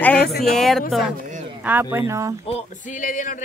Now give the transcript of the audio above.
Es cierto. Ah, pues no. Oh, sí le dieron.